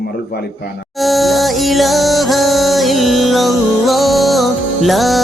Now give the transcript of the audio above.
அருள் பாலிப்பானா. இலாஹ இல்லல்லாஹ். லா.